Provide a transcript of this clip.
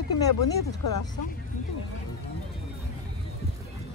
Que meia bonita de coração.